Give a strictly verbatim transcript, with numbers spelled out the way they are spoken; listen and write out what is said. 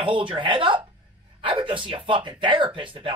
Hold your head up? I would go see a fucking therapist about.